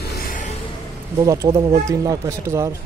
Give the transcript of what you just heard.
2014 model 3,65,000।